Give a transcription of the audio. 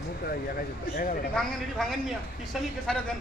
এটি ভাঙেন, এটি ভাঙেন মিয়া, ইসলামীকে ছাড়ে দেন।